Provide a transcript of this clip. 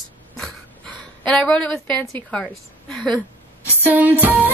And I wrote it with fancy cars. Sometimes.